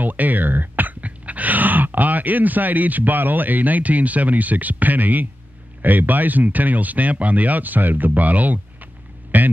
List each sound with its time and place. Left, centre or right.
0.0 s speech: right